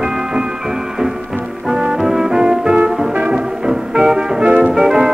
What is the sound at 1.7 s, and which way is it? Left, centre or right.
Music, centre.